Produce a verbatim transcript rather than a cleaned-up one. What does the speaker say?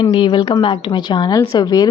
అండి, welcome back to my channel. So.